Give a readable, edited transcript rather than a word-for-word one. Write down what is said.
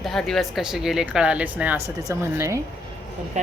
10 दिवस कसे गेले कळालेच नाही, असं तिचं म्हणणं आहे. पण काय.